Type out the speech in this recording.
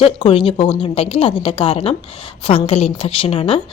കൊഴിഞ്ഞു പോകുന്നുണ്ടെങ്കിൽ അതിൻ്റെ കാരണം ഫംഗൽ ഇൻഫെക്ഷനാണ്.